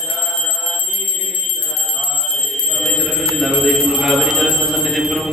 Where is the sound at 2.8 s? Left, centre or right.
Centre.